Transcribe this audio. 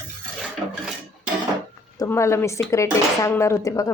तुम्हाला मी सिक्रेट एक सांगणार होते बघा.